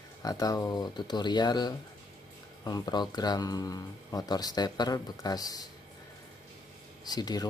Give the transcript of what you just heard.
Atau tutorial memprogram motor stepper bekas CD-ROM.